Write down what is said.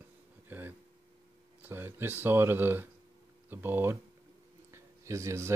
Okay, so this side of the board is your Z.